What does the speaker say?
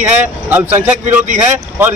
है, अल्पसंख्यक विरोधी है और।